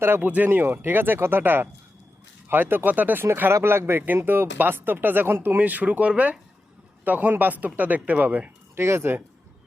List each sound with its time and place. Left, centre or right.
0.0 s speech: right
3.5 s speech: right
8.7 s speech: right